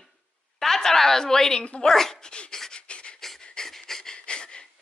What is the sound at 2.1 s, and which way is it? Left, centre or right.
Dog, left.